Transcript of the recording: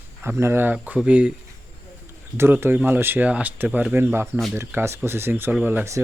আপনারা খুবই দ্রুতই মালয়েশিয়া আসতে পারবেন বা আপনাদের কাজ প্রসেসিং চলবা লাগছে।